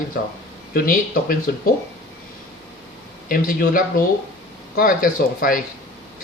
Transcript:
22 จุดนี้ตกเป็น0ปุ๊บ MCU รับรู้ก็จะส่งไฟ